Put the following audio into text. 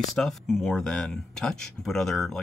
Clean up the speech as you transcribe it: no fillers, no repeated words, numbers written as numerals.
stuff more than touch, but other